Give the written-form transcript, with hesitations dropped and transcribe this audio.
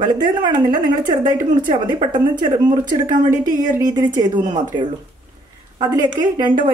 വലുതെന്ന് വേണമെന്നില്ല, നിങ്ങൾ ചെറുതായിട്ട് മുറിച്ചാൽ മതി. പെട്ടെന്ന് മുറിച്ചെടുക്കാൻ വേണ്ടിയിട്ട് ഈ ഒരു രീതിയിൽ ചെയ്തു എന്ന് മാത്രമേ ഉള്ളൂ. അതിലേക്ക് 2